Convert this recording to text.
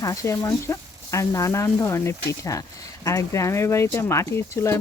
হাঁসের মাংস আর নানান ধরনের পিঠা। আর গ্রামের বাড়িতে মাটির চুলার।